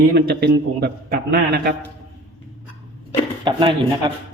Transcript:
นี้มันจะเป็นผงแบบกัดหน้านะครับ กัดหน้าหินนะครับ